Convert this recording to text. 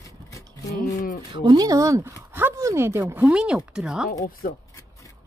이렇게. 언니는 화분에 대한 고민이 없더라. 어, 없어.